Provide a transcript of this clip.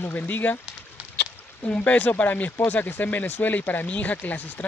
Los bendiga. Un beso para mi esposa que está en Venezuela y para mi hija que las extraño.